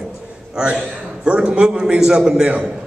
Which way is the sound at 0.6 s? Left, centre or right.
Centre.